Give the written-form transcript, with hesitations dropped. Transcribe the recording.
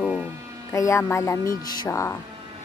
Kaya malamig siya.